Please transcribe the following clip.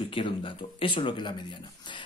Izquierda un dato. Eso es lo que es la mediana.